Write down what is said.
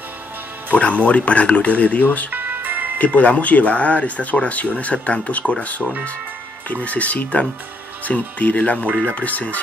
Por amor y para gloria de Dios, que podamos llevar estas oraciones a tantos corazones que necesitan sentir el amor y la presencia.